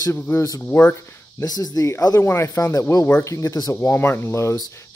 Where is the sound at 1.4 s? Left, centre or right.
Left.